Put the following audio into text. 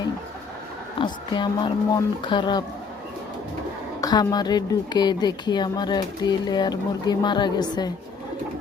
আজকে আমার মন খারাপ। খামারে ঢুকে দেখি আমার একটি লেয়ার মুরগি মারা গেছে।